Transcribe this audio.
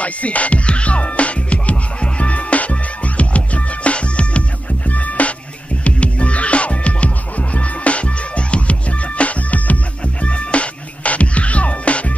Sin.